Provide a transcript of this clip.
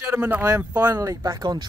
Gentlemen, I am finally back on